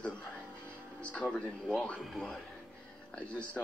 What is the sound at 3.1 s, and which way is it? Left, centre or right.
Speech, centre.